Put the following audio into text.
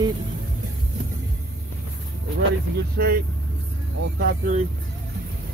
Already in good shape. All factory.